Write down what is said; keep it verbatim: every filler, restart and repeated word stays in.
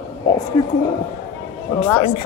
Off you go. And Well, that's thank